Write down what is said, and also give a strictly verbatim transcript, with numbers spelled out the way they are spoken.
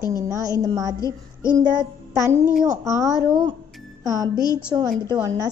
பார்த்தீங்கன்னா இந்த மாதிரி இந்த தண்ணியும் ஆறும் பீச்சும் வந்துட்டு ஒன்றா.